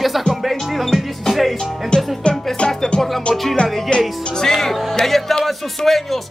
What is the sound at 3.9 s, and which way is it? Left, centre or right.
Speech, left.